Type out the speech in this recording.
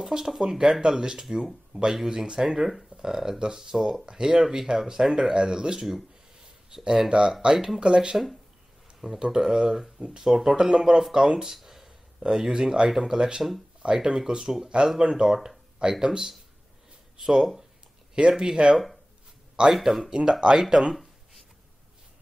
First of all, get the list view by using sender. So here we have sender as a list view and item collection. So total number of counts using item collection, item equals to L1 dot items. So here we have item. In the item,